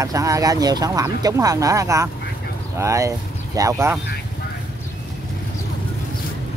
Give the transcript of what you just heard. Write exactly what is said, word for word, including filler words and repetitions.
Ra nhiều sản phẩm chúng hơn nữa hả con? Rồi, chào con.